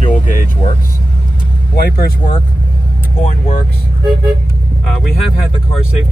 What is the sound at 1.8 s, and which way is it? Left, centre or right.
Speech, left.